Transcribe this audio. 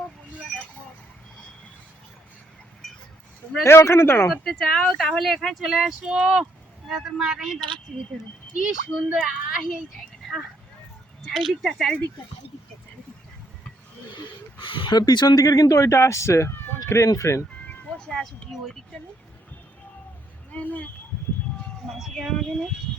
বন্ধুরা দেখো, তোমরা যদি এ, ওখানে দাঁড়াও। করতে চাও তাহলে এখানে চলে আসো। না, তোর মা আমি দাঁড়াচ্ছি ভিতরে। কি সুন্দর, আহ এই জায়গাটা, চারিদিকটা চারিদিকটা চারিদিকটা চারিদিকটা। পিছন দিকের কিন্তু ওইটা আসছে, ক্রেন ফ্রেন। বসে আসো কি ওই দিকটা নেই? না না, মাসিকে আমাকে নে।